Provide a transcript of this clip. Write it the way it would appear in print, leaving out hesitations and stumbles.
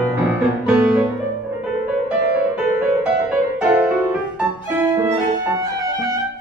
(no speech)